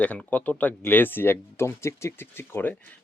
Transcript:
দেখেন কতটা গ্লেসি, একদম চিকচিক চিকচিক করে।